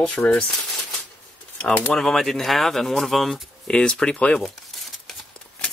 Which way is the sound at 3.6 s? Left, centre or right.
Centre.